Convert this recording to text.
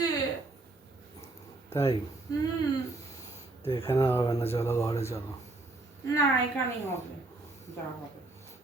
তাই? হুম। তো এখানে হবে না, চলো ঘরে চলো। না, এখানেই হবে, যা হবে।